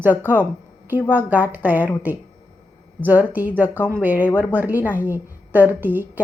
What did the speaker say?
जखम किंवा गाठ तयार होते. जर ती जखम वेळेवर भरली नाही तर ती.